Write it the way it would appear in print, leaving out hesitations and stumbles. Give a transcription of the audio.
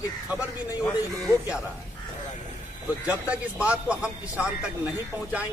की खबर भी नहीं हो रही कि हो क्या रहा है। तो जब तक इस बात को हम किसान तक नहीं पहुंचाएंगे।